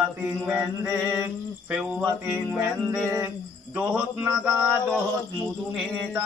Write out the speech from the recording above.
අතින් වැන්දේ, පෙව් අතින් වැන්දේ, දොහොත් නගා දොහොත් මුදුනේ.